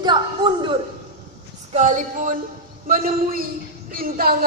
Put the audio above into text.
Tidak mundur sekalipun menemui rintangan.